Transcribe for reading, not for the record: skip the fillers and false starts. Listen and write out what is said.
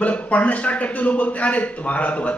मतलब पढ़ना स्टार्ट करते हो, लोग बोलते हैं अरे तुम्हारा तो।